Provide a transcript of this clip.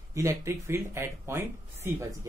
Electric field at point C बच गया।